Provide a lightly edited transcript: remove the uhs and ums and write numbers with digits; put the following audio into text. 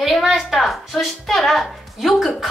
やりました。そしたらよく